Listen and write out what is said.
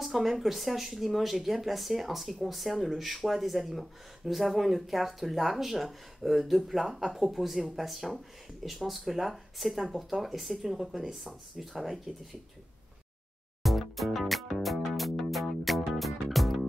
Quand même que le CHU de Limoges est bien placé en ce qui concerne le choix des aliments. Nous avons une carte large de plats à proposer aux patients et je pense que là, c'est important et c'est une reconnaissance du travail qui est effectué.